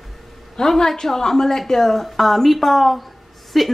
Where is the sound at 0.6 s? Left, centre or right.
Centre.